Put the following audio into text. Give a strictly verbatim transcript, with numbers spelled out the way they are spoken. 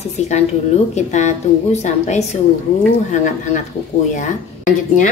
Sisihkan dulu, kita tunggu sampai suhu hangat-hangat kuku ya. Selanjutnya.